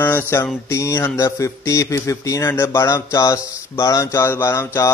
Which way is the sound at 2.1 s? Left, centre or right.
Left.